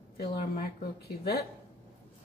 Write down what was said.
Fill our microcuvette.